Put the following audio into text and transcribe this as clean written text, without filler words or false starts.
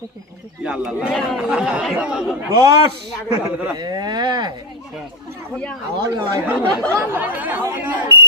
10।